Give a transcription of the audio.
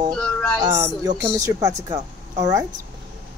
Your chemistry practical. All right.